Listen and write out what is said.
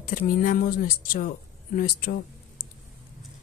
Terminamos nuestro.